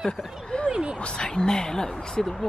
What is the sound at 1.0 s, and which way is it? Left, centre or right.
Speech, left.